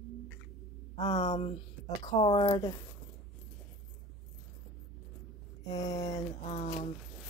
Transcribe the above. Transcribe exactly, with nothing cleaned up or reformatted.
Um, a card, and um,